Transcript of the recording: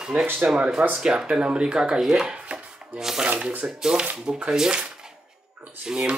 Next है हमारे पास captain America का ये, यहाँ पर आप देख सकते हो बुक है ये, नेम।